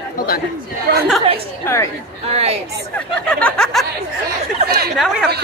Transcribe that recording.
Hold on. All right. All right. Now we have a